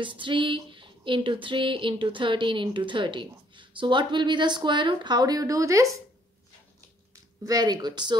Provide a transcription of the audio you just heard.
Is 3 into 3 into 13 into 13. So what will be the square root? How do you do this? Very good. So